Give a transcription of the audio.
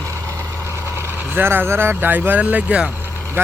যারা যারা ড্রাইভারের লাগিয়া।